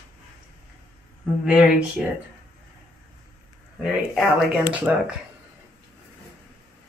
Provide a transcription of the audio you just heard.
Very cute. Very elegant look.